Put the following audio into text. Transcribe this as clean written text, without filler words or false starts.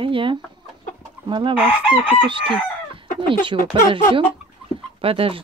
Я маловастые петушки. Ну ничего, подождем. Подождем.